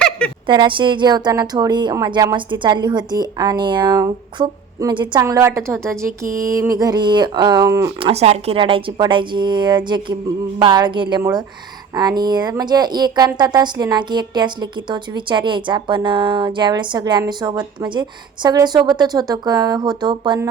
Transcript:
तर अशी जेवताना थोडी मजा मस्ती चालली होती आणि खूप म्हणजे चांगलं वाटत होतं, जे की मी घरी सारखी रडायची पडायची, जे की बाळ गेल्यामुळं. आणि म्हणजे एकांतात असले ना की एकटे असले की तोच विचार यायचा. पण ज्यावेळेस सगळे आम्ही सोबत, म्हणजे सगळे सोबतच होतो पण.